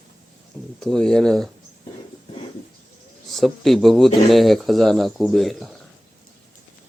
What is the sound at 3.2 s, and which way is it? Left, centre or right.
Speech, centre.